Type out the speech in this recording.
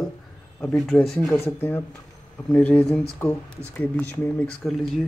अभी ड्रेसिंग कर सकते हैं आप। अपने रेजिन्स को इसके बीच में मिक्स कर लीजिए।